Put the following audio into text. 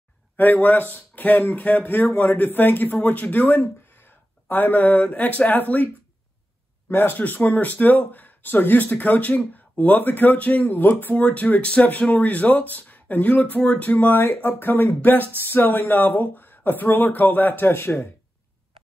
Hey Wes, Ken Kemp here. Wanted to thank you for what you're doing. I'm an ex-athlete, master swimmer still, so used to coaching, love the coaching, look forward to exceptional results, and you look forward to my upcoming best-selling novel, a thriller called Attaché.